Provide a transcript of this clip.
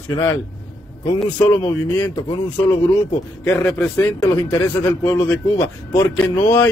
Con un solo movimiento, con un solo grupo que represente los intereses del pueblo de Cuba, porque no hay